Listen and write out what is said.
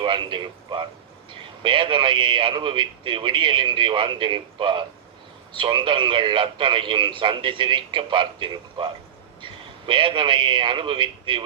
வாழ்ந்திருப்பார். வேதனையை அனுபவித்து விடியலின்றி வாழ்ந்திருப்பார். சொந்தங்கள் அத்தனையும் சந்தி சிரிக்க பார்த்திருப்பார். வேதனையை அனுபவித்து.